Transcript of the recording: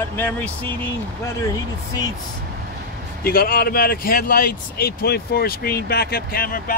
Memory seating, leather heated seats. You got automatic headlights, 8.4 screen, backup camera,